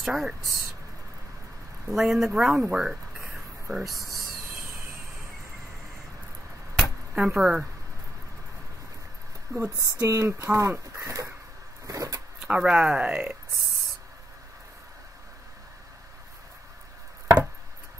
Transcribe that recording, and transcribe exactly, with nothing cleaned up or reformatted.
Start laying the groundwork. First, Emperor. Go with steampunk. All right.